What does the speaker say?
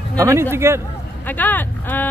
How many did you get? I got.